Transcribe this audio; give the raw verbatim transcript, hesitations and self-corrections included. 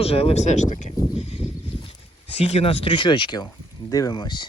Але все ж таки. Скільки в нас стрючочків? Дивимось.